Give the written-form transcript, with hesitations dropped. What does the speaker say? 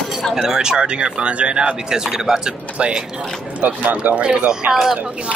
And then we're charging our phones right now because we're about to play Pokémon Go. We're going to go hella Pokemon.